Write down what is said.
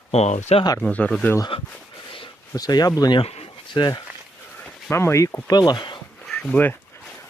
О, оця гарно зародила. Оце яблуня, це мама її купила, щоб.